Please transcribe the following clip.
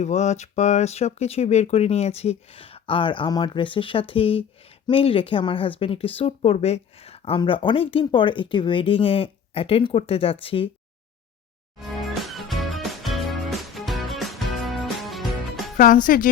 Watch, purse সব কিছুই বের করে নিয়েছি। আর আমার ড্রেসের সাথেই মিল রেখে আমার হাজব্যান্ড একটি স্যুট পরবে। আমরা অনেক দিন পর একটি ওয়েডিংয়ে অ্যাটেন্ড করতে যাচ্ছি। ফ্রান্সের যে